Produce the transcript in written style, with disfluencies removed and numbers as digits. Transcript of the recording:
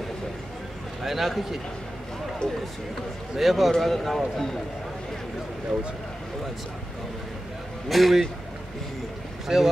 A ina kake? Me ya faru aka kama ka? Wiwi. Sai.